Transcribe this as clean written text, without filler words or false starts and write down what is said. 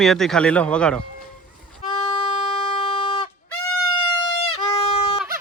હતી ખાલી, લો વગાડો.